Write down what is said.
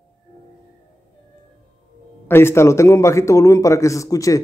Ahí está, lo tengo en bajito volumen para que se escuche.